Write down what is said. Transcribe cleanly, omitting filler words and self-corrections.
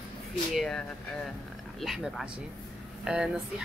في لحمة بعجين. نصيحة.